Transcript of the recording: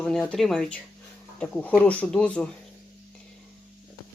Вони отримають таку хорошу дозу.